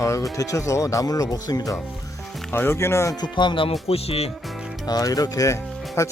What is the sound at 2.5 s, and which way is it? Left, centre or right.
Speech, left.